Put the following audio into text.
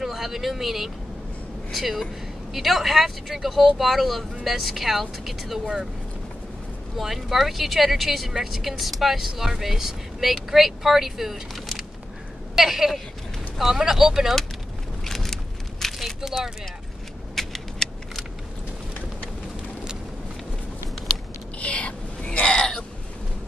Will have a new meaning. 2. You don't have to drink a whole bottle of mezcal to get to the worm. 1. Barbecue cheddar cheese and Mexican spice larvae make great party food. I'm going to open them. Take the larvae out. Yeah. No.